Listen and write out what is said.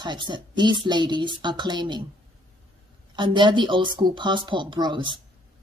Types that these ladies are claiming. And they're the old school passport bros.